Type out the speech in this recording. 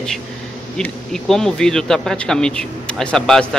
E como o vidro tá praticamente, essa base tá